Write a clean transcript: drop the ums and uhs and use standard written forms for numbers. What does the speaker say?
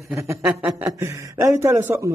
Let mi tell yuh something.